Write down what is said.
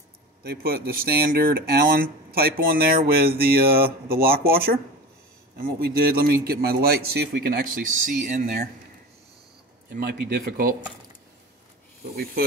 They put the standard Allen type on there with the Lockwasher. And what we did, let me get my light, see if we can actually see in there. It might be difficult. But we put